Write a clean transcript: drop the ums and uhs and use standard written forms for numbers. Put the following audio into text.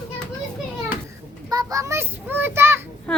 Babamız burada.